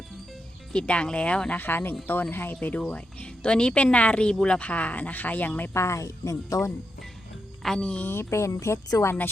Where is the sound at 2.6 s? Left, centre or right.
Left.